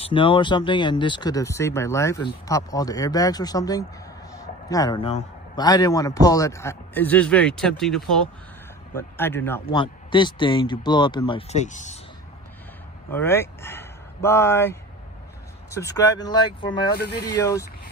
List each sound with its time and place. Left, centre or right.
0.0 s a man's voice: centre
13.1 s a man's voice: centre
16.9 s speech: left
17.3 s a man's voice: centre